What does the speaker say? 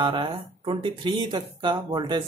आ रहा है, 23 तक का वोल्टेज।